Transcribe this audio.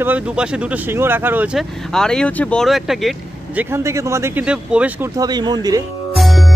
দুপাশে দুটো সিংহ রাখা রয়েছে। আর এই হচ্ছে বড় একটা গেট, যেখান থেকে তোমাদের কিন্তু প্রবেশ করতে হবে এই মন্দিরে।